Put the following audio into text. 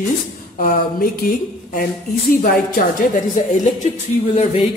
Is making an Easybike charger, that is an electric three-wheeler vehicle.